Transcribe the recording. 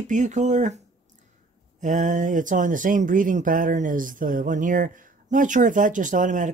CPU cooler, and it's on the same breathing pattern as the one here. I'm not sure if that just automatically